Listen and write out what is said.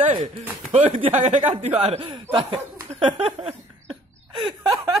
ठोक दिया एक आधी बार।